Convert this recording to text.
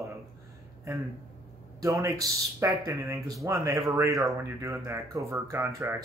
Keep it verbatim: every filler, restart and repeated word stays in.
And don't expect anything, because one, they have a radar when you're doing that covert contracts.